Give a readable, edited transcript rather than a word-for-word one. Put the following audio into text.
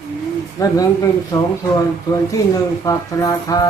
ได้แบ่งเป็นสองส่วน ส่วนที่หนึ่งฝากธนาคา